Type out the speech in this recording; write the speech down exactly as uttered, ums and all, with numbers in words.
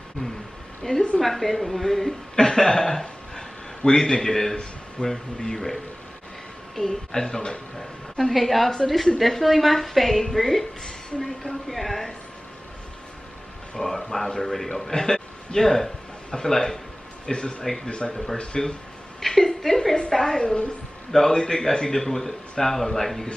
Hmm. Yeah, this is my favorite one. What do you think it is? What, what do you rate it? Eight. I just don't like the pattern. Okay, y'all, so this is definitely my favorite. So now you go open your eyes. Oh, my eyes are already open. Yeah, I feel like it's just like just like the first two. It's different styles. The only thing I see different with the style are like you can